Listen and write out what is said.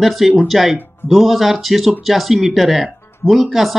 से ऊंचाई 2685 मीटर है। मुल्क का।